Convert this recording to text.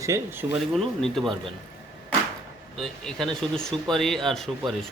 এসে সুপারিগুলো নিতে পারবেন। তো এখানে শুধু সুপারি আর সুপারি।